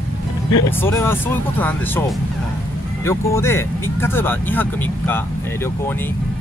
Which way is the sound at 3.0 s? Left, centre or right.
Centre.